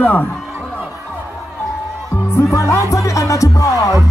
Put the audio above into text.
On. Super light of the energy boy.